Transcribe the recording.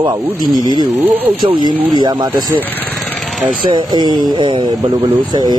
ပါဘူး။ ဒီညီလေးတွေကို အုပ်ချုပ်ရေးမှူးတွေကမှတဆင့် အဲဆဲအိမ် အဲဘလို့ဘလို့ဆဲအိမ်။